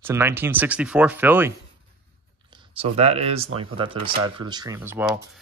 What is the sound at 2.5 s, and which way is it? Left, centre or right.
Speech, centre.